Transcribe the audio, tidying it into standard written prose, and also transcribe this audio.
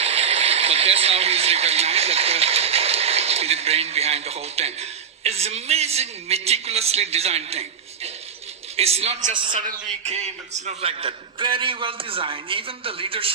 But that's how he's recognized that he's the brain behind the whole thing. It's amazing, meticulously designed thing. It's not just suddenly came, it's not like that. Very well designed. Even the leadership.